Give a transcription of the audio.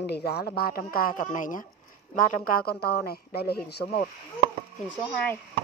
Để giá là 300k cặp này nhá. 300k con to này, đây là hình số 1. Hình số 2.